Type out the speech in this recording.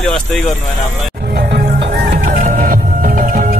वास्तै गर्नु भएन हामीलाई।